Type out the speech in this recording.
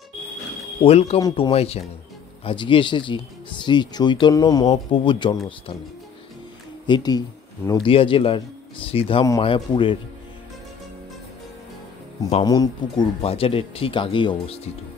Welcome to my channel. আজকে এসেছি শ্রী চৈতন্য মহাপ্রভুর জন্মস্থানে। এটি নদিয়া জেলার শ্রীধাম মায়াপুরের বামনপুকুর বাজারের ঠিক আগেই অবস্থিত।